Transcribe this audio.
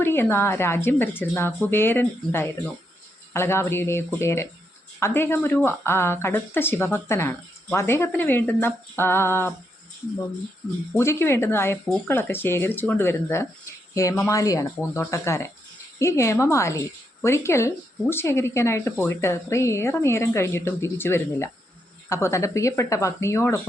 എന്ന രാജ്യം ഭരിച്ചിരുന്ന കുബേരൻ ഉണ്ടായിരുന്നു. അളകാപുരിയിലെ കുബേരൻ. അദ്ദേഹം ഒരു കടുത്ത ശിവഭക്തനാണ്. അപ്പോൾ അദ്ദേഹത്തിന് വേണ്ടുന്ന പൂജയ്ക്ക് വേണ്ടുന്നതായ പൂക്കളൊക്കെ ശേഖരിച്ചു കൊണ്ടുവരുന്നത് ഹേമമാലിയാണ്, പൂന്തോട്ടക്കാരൻ. ഈ ഹേമമാലി ഒരിക്കൽ പൂ ശേഖരിക്കാനായിട്ട് പോയിട്ട് കുറേയേറെ നേരം കഴിഞ്ഞിട്ടും തിരിച്ചു വരുന്നില്ല. അപ്പോൾ തന്റെ പ്രിയപ്പെട്ട പത്നിയോടൊപ്പം